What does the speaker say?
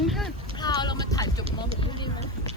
พราวเรามาถ่ายจบม.6 ที่นี่ไหม?